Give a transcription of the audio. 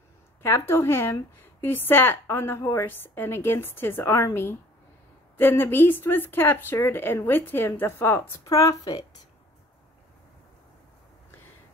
Capital him who sat on the horse and against his army. Then the beast was captured, and with him the false prophet.